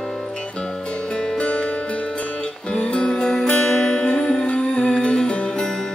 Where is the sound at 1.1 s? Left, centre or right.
Left.